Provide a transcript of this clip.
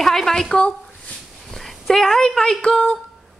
Hi, Michael. Say hi, Michael.